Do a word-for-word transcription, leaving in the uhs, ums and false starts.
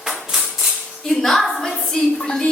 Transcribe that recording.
І назва цій.